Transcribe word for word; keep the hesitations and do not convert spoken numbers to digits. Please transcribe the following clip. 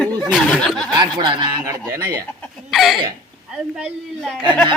ஊசி கார்படா நான் கிடைச்சேன் ஐயா. ஐயா. அது பல்லு இல்ல.